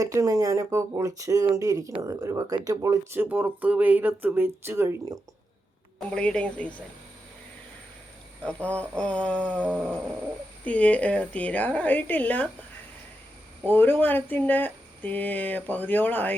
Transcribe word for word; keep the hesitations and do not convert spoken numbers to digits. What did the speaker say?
ബക്കറ്റാണ് ഞാനിപ്പോൾ പൊളിച്ച് കൊണ്ടിരിക്കുന്നത്. ഒരു ബക്കറ്റ് പൊളിച്ച് പുറത്ത് വെയിലത്ത് വെച്ച് കഴിഞ്ഞു. ബ്ലീഡിങ് സീസൺ അപ്പോൾ തീ തീരാറായിട്ടില്ല. ഒരു മരത്തിന്റെ തീ പകുതിയോളമായി.